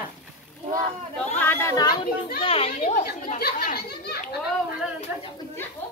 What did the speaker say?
Coba ada daun juga. Yuk, silakan.